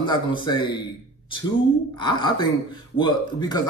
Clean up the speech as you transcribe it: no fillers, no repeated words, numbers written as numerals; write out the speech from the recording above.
I'm not gonna say two. I think, well, because